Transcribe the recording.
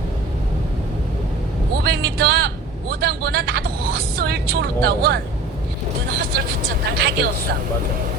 500m 앞 오당보나 나도 헛솔 졸업다 원. 눈 헛솔 붙였단 가게 없어. 맞아.